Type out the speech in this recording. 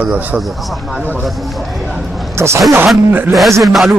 اتفضل. تصحيحا لهذه المعلومة.